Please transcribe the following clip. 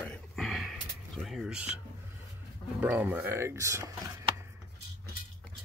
Right. So here's the Brahma eggs.